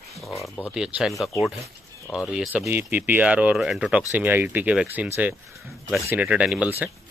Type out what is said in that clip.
और बहुत ही अच्छा इनका कोट है। और ये सभी PPR और एंटरोटॉक्सिमिया ET के वैक्सीन से वैक्सीनेटेड एनिमल्स हैं।